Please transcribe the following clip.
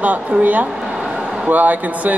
About Korea? Well, I can say